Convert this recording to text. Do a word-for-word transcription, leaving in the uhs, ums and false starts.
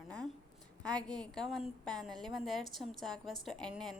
ಹಾಗೆ ಈಗ ಒಂದು ಪ್ಯಾನಲ್ಲಿ ಒಂದು ಎರಡು ಚಮಚ ಆಗುವಷ್ಟು ಎಣ್ಣೆಯನ್ನು.